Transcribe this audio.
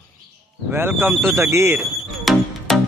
Welcome to the Gir.